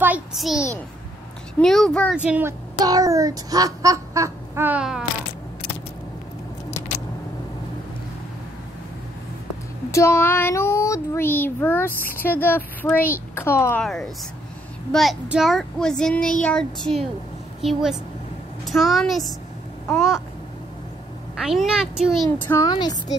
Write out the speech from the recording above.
Fight scene. New version with Dart. Ha ha ha ha. Donald reversed to the freight cars. But Dart was in the yard too. He was Thomas. Oh, I'm not doing Thomas this.